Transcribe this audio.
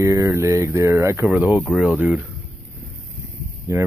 Here, leg there. I cover the whole grill, dude. You know,